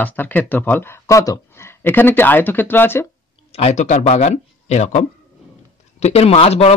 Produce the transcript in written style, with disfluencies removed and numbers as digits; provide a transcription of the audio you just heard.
রাস্তার ক্ষেত্রফল কত? এখানে একটি আয়তক্ষেত্র আছে, আয়তকার বাগান এরকম। তো এর মাঝ বরাবর।